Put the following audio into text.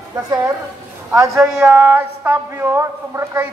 Da sir, ajay stub yo, sumrek kay.